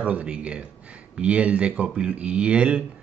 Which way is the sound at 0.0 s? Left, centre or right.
Right.